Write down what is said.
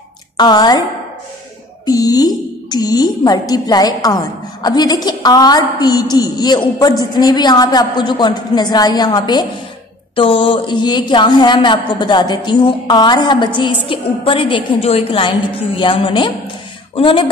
RPT multiply R। अब ये देखिए RPT, ये ऊपर जितने भी यहाँ पे आपको जो क्वांटिटी नजर आ रही है यहाँ पे, तो ये क्या है मैं आपको बता देती हूँ। आर है बच्चे, इसके ऊपर ही देखें जो एक लाइन लिखी हुई है उन्होंने।